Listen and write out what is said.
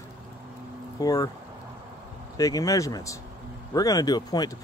for taking measurements. We're going to do a point-to-point.